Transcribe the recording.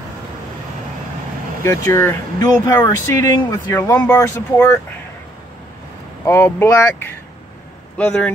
Got your dual power seating with your lumbar support, all black leather.